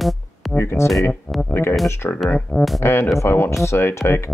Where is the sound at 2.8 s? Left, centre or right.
Left.